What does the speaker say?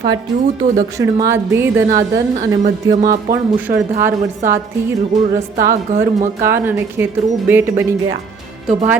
ફાટ્યું તો દક્ષિણમાં દે દનાદન અને મધ્યમાં પણ મુશળધાર વરસાદથી રોડ, રસ્તા, ઘર, મકાન અને ખેતરો બેટ બની ગયા. તો ભારે.